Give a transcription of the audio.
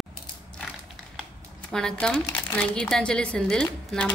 வணக்கம், நான் கீதாஞ்சலி செந்தில். நான்